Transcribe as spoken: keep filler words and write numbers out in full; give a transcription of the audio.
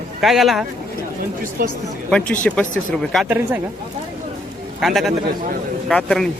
काय गेला हा? पंचवीस पस्तीस. पंचवीसशे पस्तीस रुपये. कातरणीचा आहे का कांदा? कातरणी, कातरणी.